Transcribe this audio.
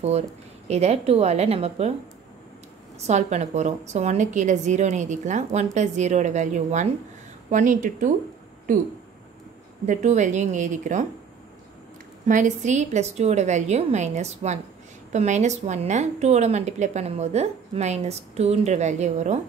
4. இதை 2ஆல் நம்ம இப்போ சால்வ் பண்ண போகிறோம். ஸோ 1 கீழே 0ன்னு எழுதிக்கலாம். 1 ப்ளஸ் 0ஓட வேல்யூ 1, 1 இன்ட்டு 2 2. இந்த 2 வேல்யூ இங்கே எழுதிக்கிறோம். Minus 3 plus 2ஓட value minus 1. இப்போ மைனஸ் 1 2ஓட மல்டிப்ளை பண்ணும்போது மைனஸ் 2ன்ற வேல்யூ வரும்.